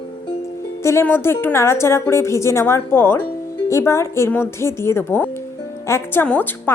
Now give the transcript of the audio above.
তেলের মধ্যে একটু নাড়াচাড়া করে ভেজে নেওয়ার পর এবার এর মধ্যে দিয়ে দেবো 1 চামচ।